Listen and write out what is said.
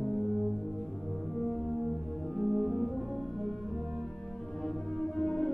(no speech)